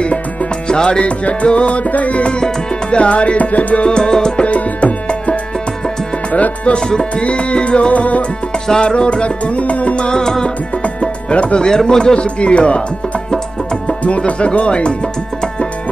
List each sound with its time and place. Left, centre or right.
0.7 s music: left
3.8 s music: left
4.5 s tabla: left
6.3 s music: left
6.9 s music: centre; by 10.0 s left
10.0 s music: centre
10.8 s music: left
11.6 s music: centre
14.0 s music: left